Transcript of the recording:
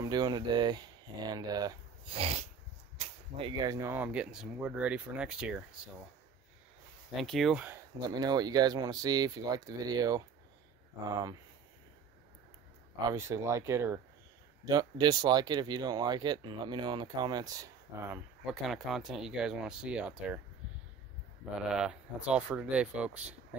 I'm doing today, and let you guys know I'm getting some wood ready for next year. So thank you. Let me know what you guys want to see. If you like the video, obviously like it, or don't dislike it if you don't like it, and let me know in the comments what kind of content you guys want to see out there. But that's all for today, folks.